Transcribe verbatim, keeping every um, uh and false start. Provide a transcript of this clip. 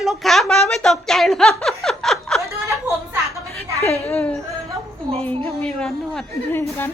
ลูกค้ามาไม่ตกใจเหรอ เออดูแล้วผมสระก็ไม่ได้ได เออ เออแล้วหัว นี่เขามีร้านนวดร้าน